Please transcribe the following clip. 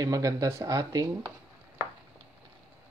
Maganda sa ating.